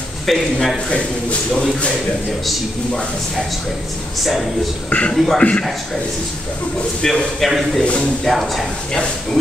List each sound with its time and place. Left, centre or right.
0.3 s speech: centre
4.8 s speech: left
5.1 s speech: centre
5.4 s speech: left
7.0 s speech: centre
7.8 s speech: left
8.3 s speech: centre